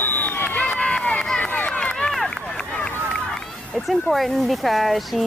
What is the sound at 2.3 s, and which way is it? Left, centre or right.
Run, centre.